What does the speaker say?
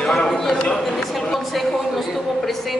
Pertenece al consejo y no estuvo presente.